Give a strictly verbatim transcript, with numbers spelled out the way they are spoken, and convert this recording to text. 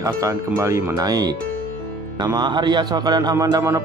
Akan kembali menaik. Nama Arya Saloka dan Amanda Manopo.